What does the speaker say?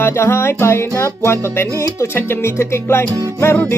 จะหายไปนับวันต่อแต่นี้ตัวฉันจะมีเธอใกล้ๆแม้รู้ดี